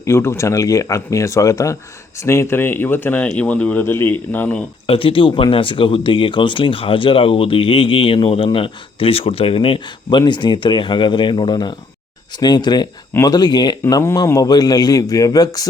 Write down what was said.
YouTube ಚಾನಲ್ಗೆ ಆತ್ಮೀಯ ಸ್ವಾಗತ. ಸ್ನೇಹಿತರೆ, ಇವತ್ತಿನ ಈ ಒಂದು ವಿಡಿಯೋದಲ್ಲಿ ನಾನು ಅತಿಥಿ ಉಪನ್ಯಾಸಕ ಹುದ್ದೆಗೆ ಕೌನ್ಸಿಲಿಂಗ್ ಹಾಜರಾಗುವುದು ಹೇಗೆ ಎನ್ನುವುದನ್ನು ತಿಳಿಸಿಕೊಡ್ತಾ ಇದ್ದೇನೆ. ಬನ್ನಿ ಸ್ನೇಹಿತರೆ, ಹಾಗಾದರೆ ನೋಡೋಣ. ಸ್ನೇಹಿತರೆ, ಮೊದಲಿಗೆ ನಮ್ಮ ಮೊಬೈಲ್ನಲ್ಲಿ ವೆಬೆಕ್ಸ್.